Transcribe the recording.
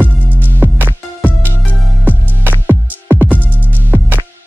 (no speech)